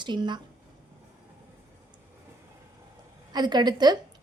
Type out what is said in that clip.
தான். அதுக்கடுத்து.